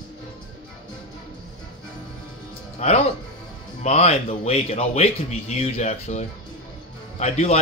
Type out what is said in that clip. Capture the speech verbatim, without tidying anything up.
I don't mind the Wake at all. Wake could be huge, actually. I do like.